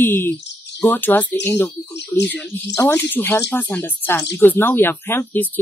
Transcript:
We go towards the end of the conclusion, I want you to help us understand, because now we have helped these.